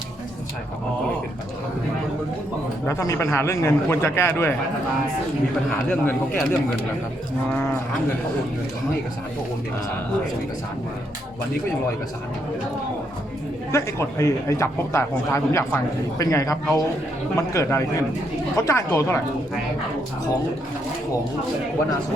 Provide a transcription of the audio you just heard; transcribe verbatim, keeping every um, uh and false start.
ใช่ครับมันก็เลยเป็นปัญหา แล้วถ้ามีปัญหาเรื่องเงินควรจะแก้ด้วย มีปัญหาเรื่องเงินก็แก้เรื่องเงินนะครับ อ่า หาเงินก็โอนเงินให้เอกสารก็โอนเอกสารส่งเอกสารมา วันนี้ก็ยังรอเอกสารอยู่ แล้วไอ้กฎไอ้ไอ้จับพบแต่ของท้ายผมอยากฟังอีกทีเป็นไงครับเขามันเกิดอะไรขึ้นเขาจ้างโจรเท่าไหร่ ของของวนาส